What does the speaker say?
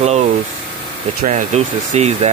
Closed, the transducer sees that.